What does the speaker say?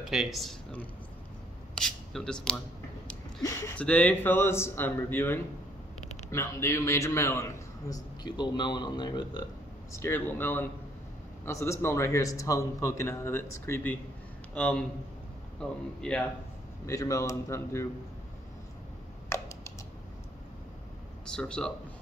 Case. Don't disappoint. Today, fellas, I'm reviewing Mountain Dew Major Melon. There's a cute little melon on there with a scary little melon. Also, this melon right here has a tongue poking out of it. It's creepy. Yeah, Major Melon, Mountain Dew. Surf's up.